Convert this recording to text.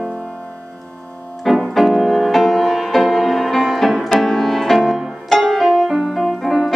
(no speech)